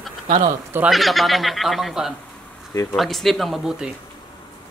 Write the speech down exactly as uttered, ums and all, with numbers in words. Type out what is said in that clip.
Paano? Turuan kita paano mo tamang kaan. Sige po. Pag-sleep ng mabuti.